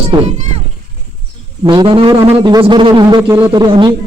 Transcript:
असतो. मैदानावर आम्हाला दिवसभर जरी उभं केलं तरी आम्ही.